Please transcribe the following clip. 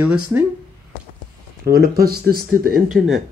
You listening? I'm gonna post this to the internet.